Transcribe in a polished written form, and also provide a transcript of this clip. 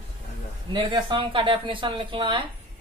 निर्देशांक का डेफिनेशन लिखना है।